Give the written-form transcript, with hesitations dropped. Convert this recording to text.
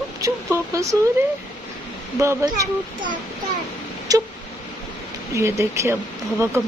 चुप बाबा सो रहे, बाबा चुप चुप। ये देखिए अब बाबा का।